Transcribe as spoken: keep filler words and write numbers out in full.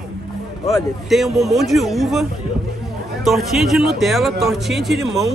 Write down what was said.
Olha, tem um bombom de uva, tortinha de Nutella, tortinha de limão.